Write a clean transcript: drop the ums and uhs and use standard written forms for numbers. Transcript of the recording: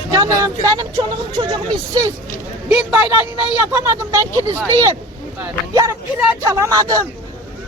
Canım benim çoluğum çocuğum işsiz. Bir bayram yemeği yapamadım, ben kilisliyim. Yarım kilo et alamadım.